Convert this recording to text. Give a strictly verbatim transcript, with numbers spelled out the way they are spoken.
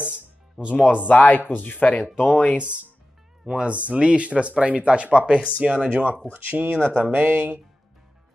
Uns mosaicos diferentões, umas listras para imitar tipo a persiana de uma cortina também.